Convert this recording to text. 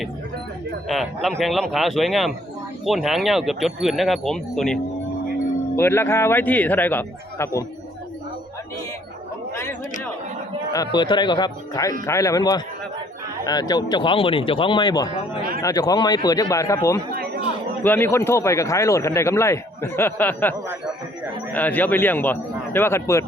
ลำแข้งลำขาสวยงามโค่นหางยาวเกือบจดพื้นนะครับผมตัวนี้ เปิดราคาไว้ที่เท่าไหร่ก่อนครับผม เปิดเท่าไหร่ก่อนครับ ขายแล้วแมันบ่ เจ้าของบ่นี่เจ้าของไม่บ่ เจ้าของไม่เปิดจักบาทครับผม เพื่อมีคนโทรไปก็ขายโลดกันได้กำไร เดี๋ยวไปเลี้ยงบ่แต่ว่าคันเปิด